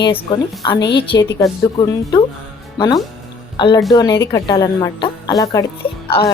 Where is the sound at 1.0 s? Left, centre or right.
Left.